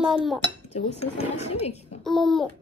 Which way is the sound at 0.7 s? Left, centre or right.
Left.